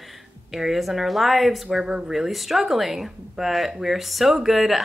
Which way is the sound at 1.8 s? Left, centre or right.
Centre.